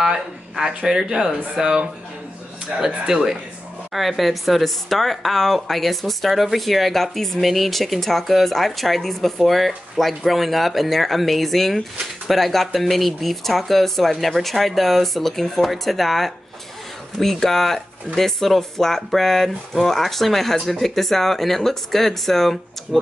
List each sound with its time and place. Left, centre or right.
0.0 s speech: centre
3.9 s speech: centre